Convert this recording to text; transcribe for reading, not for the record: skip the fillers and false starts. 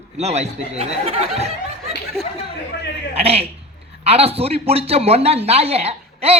என்ன வாய்ஸ் தெரியாது? அடே அட சொறி புடிச்ச மொன்ன நாயே. ஏய்.